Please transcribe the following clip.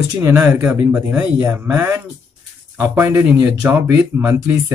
Question என்ன இருக்குது அப்படின்னு பார்த்தீங்கன்னா, a man appointed in a job with monthly.